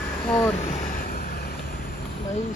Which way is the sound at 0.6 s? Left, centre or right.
Left.